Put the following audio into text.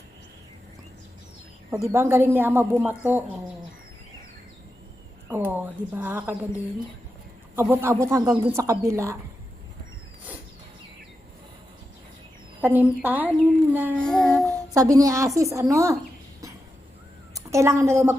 O, di ba? Ang galing ni Ama bumato. O. O, di ba? Kagaling. Abot-abot hanggang dun sa kabila. Tanim-tanim na. Sabi ni Asis, ano? Kailangan na daw.